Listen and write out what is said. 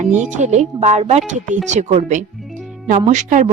বানিয়ে খেলে বারবার খেতে ইচ্ছে করবে। নমস্কার।